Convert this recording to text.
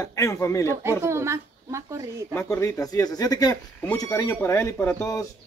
En familia, por Es como más corridita. Más corridita, así es. Así es que con mucho cariño para él y para todos.